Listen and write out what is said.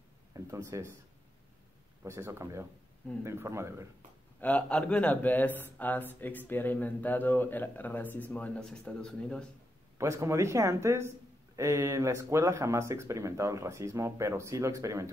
Entonces, pues eso cambió de mi forma de ver. ¿Alguna vez has experimentado el racismo en los Estados Unidos? Pues como dije antes, en la escuela jamás he experimentado el racismo, pero sí lo experimenté.